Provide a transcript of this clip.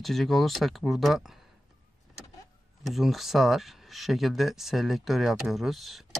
Geçecek olursak burada uzun kısa var. Şu şekilde selektör yapıyoruz.